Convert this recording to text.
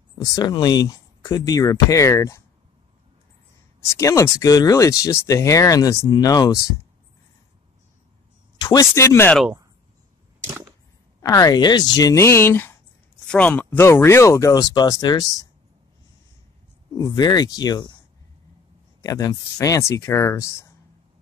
It certainly could be repaired. Skin looks good. Really, it's just the hair and this nose. Twisted Metal. All right, here's Janine from The Real Ghostbusters. Ooh, very cute. Got them fancy curves.